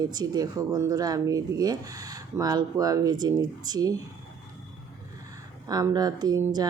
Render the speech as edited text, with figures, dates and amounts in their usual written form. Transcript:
দেখো বন্ধুরা, আমি এদিকে মালপোয়া ভেজে নিচ্ছি। আমরা তিন।